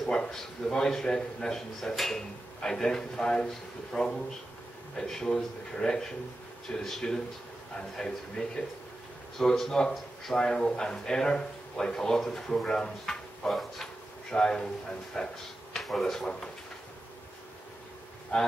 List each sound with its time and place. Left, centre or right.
0.3 s a man's voice: centre
14.3 s a man's voice: centre
18.3 s a man's voice: left